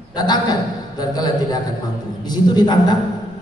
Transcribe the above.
Datangkan, dan kalian tidak akan mampu. Di situ ditantang.